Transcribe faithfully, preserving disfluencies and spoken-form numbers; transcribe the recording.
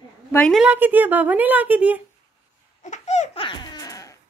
भाई ने ला के दिया, बाबा ने ला के दिया।